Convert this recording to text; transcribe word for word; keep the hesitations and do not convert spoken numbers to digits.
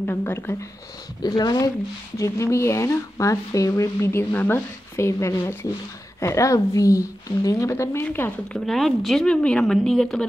ढंग कर कर। इसलिए मैंने जितनी भी ये है ना, my favourite B T S member fave मैंने वैसे है ना वी. तुम कहेंगे पता नहीं मैंने क्या सोच के बनाया, जिसमें मेरा मन नहीं करता।